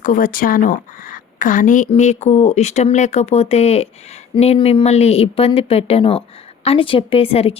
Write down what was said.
వచ్చాను. కానీ మీకు ఇష్టం లేకపోతే నేను మిమ్మల్ని ఇబ్బంది పెట్టను అని చెప్పేసరికి.